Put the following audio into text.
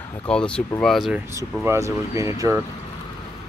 I called the supervisor. Supervisor was being a jerk.